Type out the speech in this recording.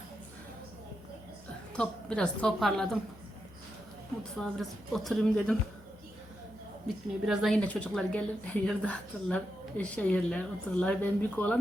Biraz toparladım. Mutfağa biraz oturayım dedim. Bitmiyor. Birazdan yine çocuklar gelir. Her yerde dağıtırlar. Eşya yerler, otururlar. Ben büyük oğlan.